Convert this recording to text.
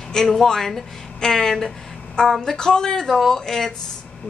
in one. And the color though, it's